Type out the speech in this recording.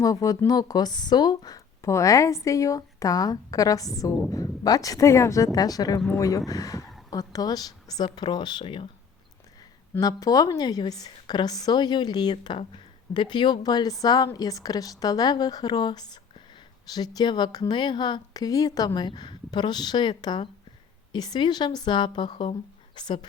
В одну косу поезію та красу. Бачите, я вже теж римую. Отож, запрошую. Наповнююсь красою літа, де п'ю бальзам із кришталевих роз. Життєва книга квітами прошита і свіжим запахом.